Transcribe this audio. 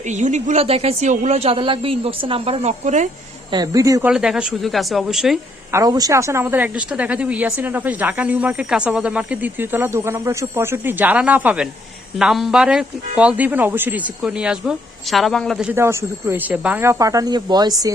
ইউনিকগুলো দেখাইছি, ওগুলো যাদের লাগবে ইনবক্সের নাম্বারে নক করে ভিডিও কলে দেখার সুযোগ আছে অবশ্যই। আর অবশ্যই আসেন, আমাদের অ্যাড্রেসটা দেখা দিব, Yasin enterprise, Dhaka new market, কাঁচাবাজার market, দ্বিতীয় তলা, দোকান নম্বর 165। যারা না পাবেন নাম্বারে কল দিবেন, অবশ্যই রিসিভ করে নিয়ে আসবো। সারা বাংলাদেশে দেওয়ার সুযোগ রয়েছে। বাংলা পাটা নিয়ে বয়স।